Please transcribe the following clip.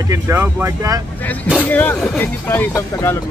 Can dub like that? Sige nga, can you try some Tagalog?